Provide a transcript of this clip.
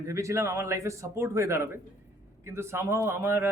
ভেবেছিলাম আমার লাইফে সাপোর্ট হয়ে দাঁড়াবে, কিন্তু সামহাও আমার।